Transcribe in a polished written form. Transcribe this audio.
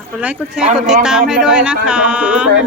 กดไลค์กดแชร์กดติดตามให้ด้วยนะคะ